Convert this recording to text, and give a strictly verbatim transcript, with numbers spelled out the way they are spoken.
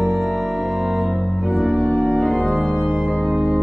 (no speech)